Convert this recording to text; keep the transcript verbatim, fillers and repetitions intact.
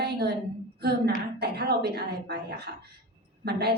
เงินเพิ่มนะ แต่ถ้าเราเป็นอะไรไปอะค่ะ มันได้